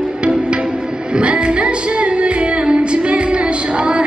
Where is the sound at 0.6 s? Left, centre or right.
Right.